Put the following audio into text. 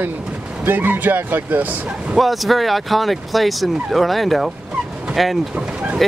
And debut Jack like this? Well, it's a very iconic place in Orlando, and